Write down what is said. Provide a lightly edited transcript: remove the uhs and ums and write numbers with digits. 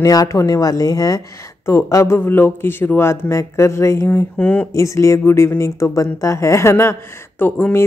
8 होने वाले हैं। तो अब व्लॉग की शुरुआत मैं कर रही हूँ, इसलिए गुड इवनिंग तो बनता है, है ना। तो उम्मीद।